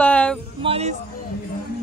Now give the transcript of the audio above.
Money's.